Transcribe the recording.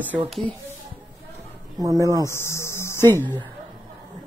Aqui uma melancia.